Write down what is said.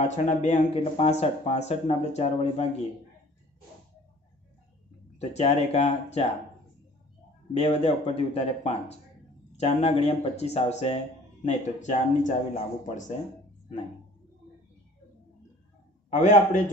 પાછળના બે અંક એટલે 65, 65ને આપણે 4 વડે ભાગીએ તો 4 એકા 4, 2 વધ્યા, ઉપરથી ઉતારે 5. 4ના ઘડિયામાં 25 આવશે નહીં, તો 4ની ચાવી લાગુ પડશે નહીં. હવે આપણે.